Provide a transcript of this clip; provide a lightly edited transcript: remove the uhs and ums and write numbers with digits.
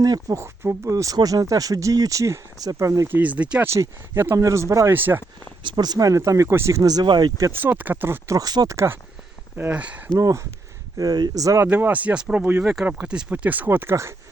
Схоже на те, що діючі, це, певно, якийсь дитячий. Я там не розбираюся. Спортсмени там якось їх називають 500, 300. Ну, заради вас я спробую викарабкатись по тих сходках.